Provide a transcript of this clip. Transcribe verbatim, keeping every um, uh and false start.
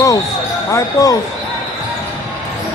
Post. High post.